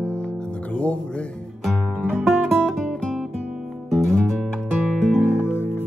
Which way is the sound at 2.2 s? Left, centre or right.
Centre.